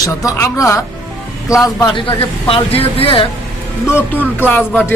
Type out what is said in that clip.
তো আমরা ক্লাচ বাটিটাকে পাল্টিয়ে দিয়ে নতুন ক্লাচ বাটি।